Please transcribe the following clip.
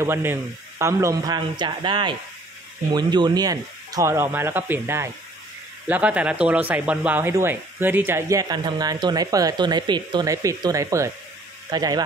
วันหนึ่งปั๊มลมพังจะได้ หมุนยูเนียนถอดออกมาแล้วก็เปลี่ยนได้ แล้วก็แต่ละตัวเราใส่บอลวาล์วให้ด้วย เพื่อที่จะแยกกันทำงานตัวไหนเปิดตัวไหนปิดตัวไหนปิดตัวไหนเปิดเข้าใจปะ?